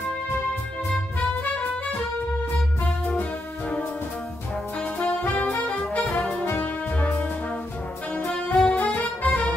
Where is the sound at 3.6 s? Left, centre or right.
Left.